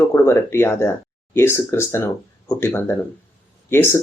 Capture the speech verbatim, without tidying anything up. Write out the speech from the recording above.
ಕೊಡುವ ರೊಟ್ಟಿಯಾದ ಯೇಸು ಕ್ರಿಸ್ತನು ಹುಟ್ಟಿ ಬಂದನು. ಯೇಸು.